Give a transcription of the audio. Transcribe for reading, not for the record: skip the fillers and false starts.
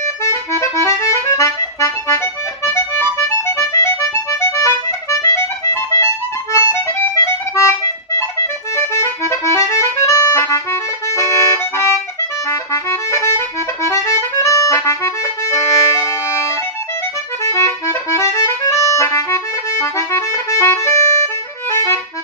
(no speech)